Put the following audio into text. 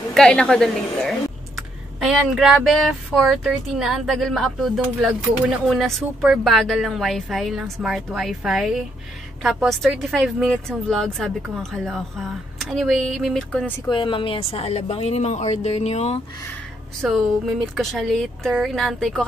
Kain ako dun later. Ayan, grabe, 4:30 na. Ang tagal ma-upload ng vlog ko. Unang-una, super bagal ng wifi, ng smart wifi. Tapos, 35 minutes ng vlog, sabi ko nga kaloka. Anyway, mimit ko na si Kuya mamaya sa Alabang. Yun yung mga order nyo. So, mimit ko siya later. Inaantay ko.